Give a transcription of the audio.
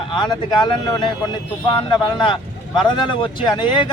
ఆనతి కాలంలోనే కొన్ని తుఫాన్ల వలన వరదలు వచ్చి అనేక